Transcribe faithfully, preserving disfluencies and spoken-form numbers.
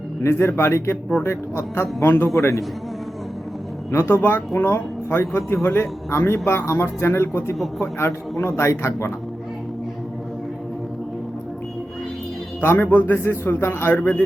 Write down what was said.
নিজের বাড়িকে প্রোটেক্ট অর্থাৎ বন্ধ করে নেবে, নতুবা কোনো ক্ষয়ক্ষতি হলে আমি বা আমার চ্যানেল কর্তৃপক্ষ আর কোনো দায়ী থাকব না। তো আমি বলতেছি সুলতান আয়ুর্বেদিক।